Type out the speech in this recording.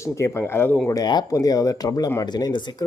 கேட்பாங்க. அதாவது உங்களுடைய ஆப் வந்து ஏதாவது ட்ரபிளாக மாட்டுச்சுன்னா இந்த செக்யூரிட்டி.